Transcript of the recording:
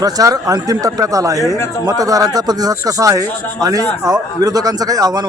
प्रचार अंतिम टप्प्यात आला आहे. मतदारांचा प्रतिसाद कसा आहे आणि विरोधकांचं काही आव्हान?